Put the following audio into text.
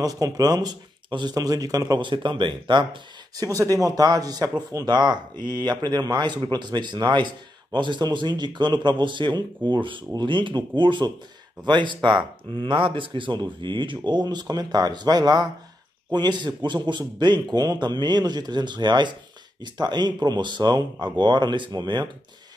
Nós compramos, nós estamos indicando para você também, tá? Se você tem vontade de se aprofundar e aprender mais sobre plantas medicinais, nós estamos indicando para você um curso. O link do curso vai estar na descrição do vídeo ou nos comentários. Vai lá, conheça esse curso, é um curso bem em conta, menos de R$ 300, está em promoção agora, nesse momento.